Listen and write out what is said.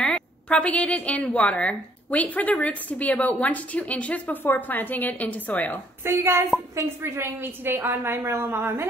Propagate it in water. Wait for the roots to be about 1 to 2 inches before planting it into soil. So you guys, thanks for joining me today on my Merlot Mama Minute.